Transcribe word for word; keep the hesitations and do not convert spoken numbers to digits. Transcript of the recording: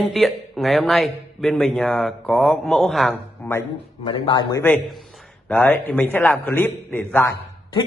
Tiện ngày hôm nay bên mình có mẫu hàng máy máy đánh bài mới về. Đấy, thì mình sẽ làm clip để giải thích.